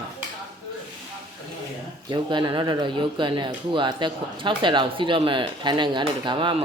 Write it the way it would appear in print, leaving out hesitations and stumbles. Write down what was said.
ရုပ်ကန်းနော်တော့ရုပ်ကန်းနဲ့အခုကအသက်60တောင်စီတော့မှထိုင်နေငါတို့တခါမှ။